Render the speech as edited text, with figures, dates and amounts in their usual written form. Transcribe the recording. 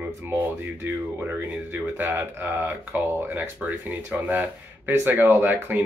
Remove the mold, you do whatever you need to do with that. Call an expert if you need to on that. Basically, I got all that cleaned.